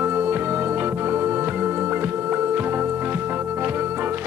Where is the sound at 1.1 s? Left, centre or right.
Right.